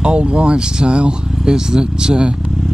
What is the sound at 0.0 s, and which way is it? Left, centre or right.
Speech, right.